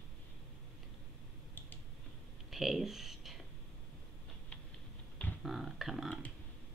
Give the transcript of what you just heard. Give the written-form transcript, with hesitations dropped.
Paste. Oh, come on.